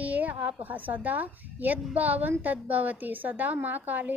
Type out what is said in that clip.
आप सदा यद्भावं तद्भवति। सदा माँ काली।